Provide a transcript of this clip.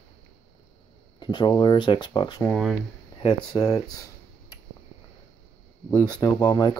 Controllers, Xbox One, headsets, Blue Snowball mic.